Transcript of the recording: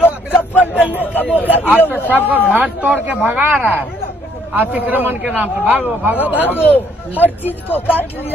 चप्पल पहनने का मौका दिया। आप तो सबको घर तोड़ के भगा रहा है अतिक्रमण के नाम से। भागो भागो भागो, हर चीज को काट लिया।